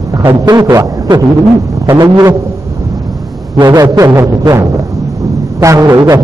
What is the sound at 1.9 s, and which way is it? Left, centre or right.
Speech, right.